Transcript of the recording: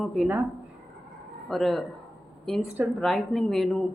அப்படின்னா ஒரு instant brightening வேணும்.